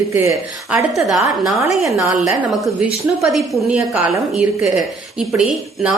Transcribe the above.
இருக்கு. அடுத்ததா நாளைய நாள்ல நமக்கு விஷ்ணுபதி புண்ணிய காலம் இருக்கு. இப்படி